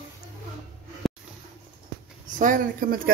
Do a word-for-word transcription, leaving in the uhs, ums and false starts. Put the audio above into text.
صاير أنا كملت.